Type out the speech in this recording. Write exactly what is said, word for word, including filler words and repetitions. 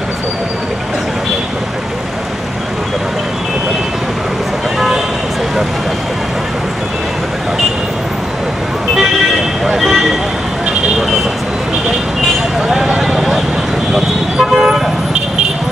ಸೌಕರ್ಯಗಳಿಗೆ.